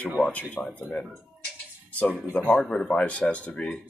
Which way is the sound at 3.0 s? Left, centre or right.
Left.